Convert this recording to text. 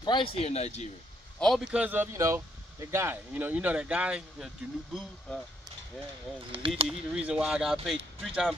Price here in Nigeria. All because of, you know, the guy. You know that guy, Tinubu. Yeah, he the reason why I got paid 3 times.